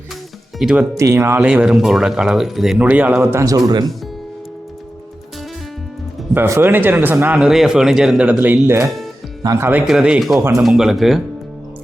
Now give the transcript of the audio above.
24 வரும் பொருள அளவு. இது என்னுடைய அளவை தான் சொல்கிறேன். இப்போ ஃபர்னிச்சர் என்று சொன்னால் நிறைய ஃபர்னிச்சர் இந்த இடத்துல இல்லை. நான் கதைக்கிறதே எக்கோ பண்ணும் உங்களுக்கு.